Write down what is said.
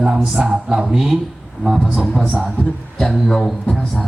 นำศาสตร์เหล่านี้มาผสมผสานเพื่อจรรโลงพระศา